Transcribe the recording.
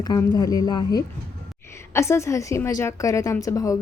काम झालेलं आहे. असंच हसी मजाक करत आमचं भाऊ.